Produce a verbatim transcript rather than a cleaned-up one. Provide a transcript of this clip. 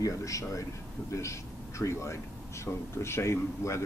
The other side of this tree line. So the same weather.